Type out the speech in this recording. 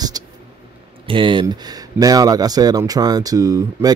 And now, like I said, I'm trying to make